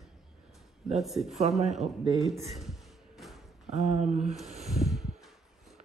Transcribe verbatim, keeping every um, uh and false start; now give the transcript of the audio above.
That's it for my update. Um.